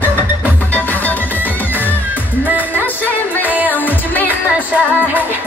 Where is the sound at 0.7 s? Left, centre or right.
Left.